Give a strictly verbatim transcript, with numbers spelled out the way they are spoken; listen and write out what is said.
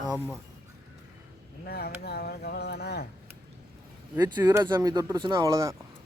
ஆமாம். என்ன அவன் தான் அவனுக்கு அவ்வளோதானா? வீச்சு வீராசாமி தொட்டுருச்சுன்னா அவ்வளோதான்.